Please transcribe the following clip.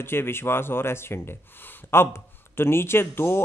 विश्वास और एस शिंदे। अब तो नीचे दो